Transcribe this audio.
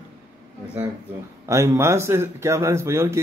Exacto. Hay más que hablan español que